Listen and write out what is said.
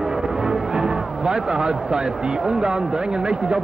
Zweite Halbzeit. Die Ungarn drängen mächtig auf.